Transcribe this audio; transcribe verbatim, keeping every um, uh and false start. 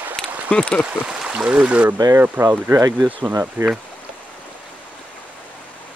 Bird or a bear probably dragged this one up here.